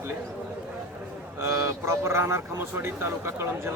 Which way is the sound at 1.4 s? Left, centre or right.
Right.